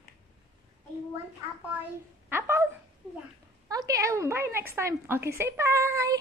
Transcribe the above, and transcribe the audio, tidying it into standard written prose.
I want apple. Apple? Yeah. Okay, I will buy next time. Okay, say bye.